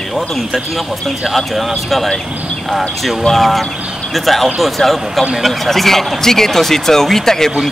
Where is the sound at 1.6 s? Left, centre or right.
Centre.